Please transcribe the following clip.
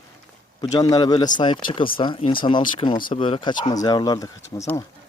Bu canlara böyle sahip çıkılsa, insan alışkın olsa böyle kaçmaz. Yavrular da kaçmaz ama.